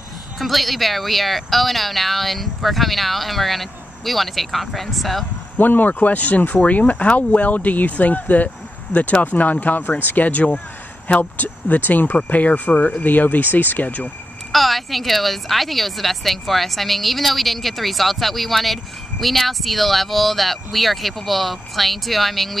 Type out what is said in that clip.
Completely bare. We are 0-0 now, and we're coming out, and we want to take conference. So. One more question for you. How well do you think that the tough non-conference schedule helped the team prepare for the OVC schedule? Oh, I think it was the best thing for us. I mean, even though we didn't get the results that we wanted, we now see the level that we are capable of playing to. I mean,